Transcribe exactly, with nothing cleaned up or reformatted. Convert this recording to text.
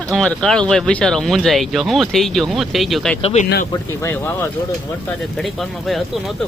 અમારે કાળુભાઈ બિચારો મૂંઝાઈ ગયો, હું થઈ ગયો, હું થઈ ગયો, કાંઈ ખબર ન પડતી ભાઈ. વાવાઝોડું ને વરસાદે ઘડીક વારમાં ભાઈ હતું નહોતું.